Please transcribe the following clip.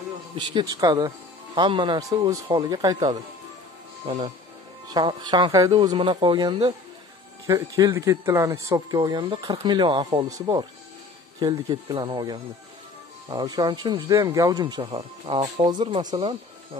Ishga chiqadi. Hamma narsa o'z holiga qaytadi. Mana Shanxayda o'zi bunaqa olganda, keldi ketdilarni hisobga olganda 40 million aholisi bor. Keldi ketdilarni olganda. O'shaning uchun juda ham gavjum shahar. Hozir masalan.